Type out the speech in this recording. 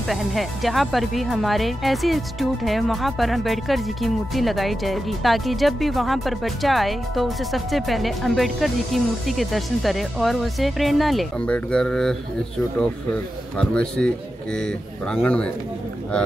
पहल है। जहां पर भी हमारे ऐसे इंस्टीट्यूट है वहां पर अम्बेडकर जी की मूर्ति लगाई जाएगी, ताकि जब भी वहां पर बच्चा आए तो उसे सबसे पहले अम्बेडकर जी की मूर्ति के दर्शन करे और उनसे प्रेरणा ले। अम्बेडकर institute of pharmacy के प्रांगण में।